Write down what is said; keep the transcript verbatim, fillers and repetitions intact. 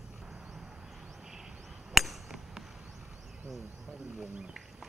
เออเข้าเป็นวงอะ